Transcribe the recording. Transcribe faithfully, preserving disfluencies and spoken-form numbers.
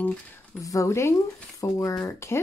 Voting for kits.